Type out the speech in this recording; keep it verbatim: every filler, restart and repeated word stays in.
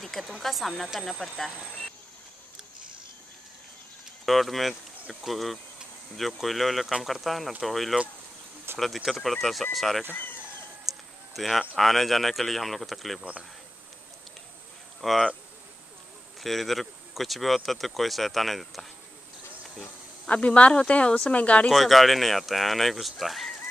दिक्कतों का सामना करना पड़ता है। रोड में को, जो कोयले वोयले काम करता है ना, तो वही लोग थोड़ा दिक्कत पड़ता है सारे का, तो यहाँ आने जाने के लिए हम लोग को तकलीफ हो रहा है। और फिर इधर कुछ भी होता तो कोई सहायता नहीं देता। आप बीमार होते हैं उस समय गाड़ी सब... कोई गाड़ी नहीं आता है, नहीं घुसता है।